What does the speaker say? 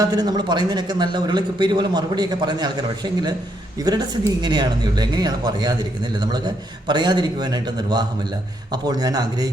എല്ലാത്തിനും നമ്മൾ പറയുന്നതിനൊക്കെ നല്ല ഉരുളക്കുപ്പേരി പോലെ മറുപടിയൊക്കെ പറയുന്ന ആൾക്കാർ. പക്ഷേ എങ്കിൽ ഇവരുടെ സ്ഥിതി ഇങ്ങനെയാണെന്നേ ഉള്ളൂ. എങ്ങനെയാണ് പറയാതിരിക്കുന്നില്ല? നമ്മളൊക്കെ പറയാതിരിക്കുവാനായിട്ട് നിർവാഹമില്ല. അപ്പോൾ ഞാൻ ആഗ്രഹിക്കുന്നു.